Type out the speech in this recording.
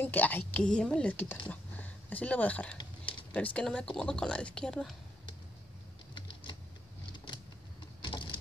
Que ay, que me les quita, no. Así lo voy a dejar. Pero es que no me acomodo con la de izquierda.